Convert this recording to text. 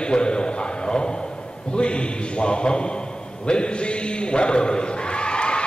Lakewood, Ohio. Please welcome Lindsey Weber.